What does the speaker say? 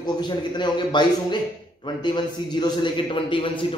Coefficient कितने होंगे, 22 होंगे, 21C0 से लेके 21C।